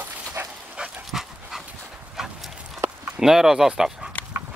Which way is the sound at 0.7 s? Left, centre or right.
Centre.